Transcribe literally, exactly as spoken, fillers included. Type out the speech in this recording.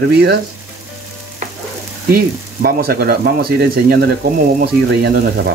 Hervidas. Y vamos a, vamos a ir enseñándole cómo vamos a ir rellenando nuestra papa.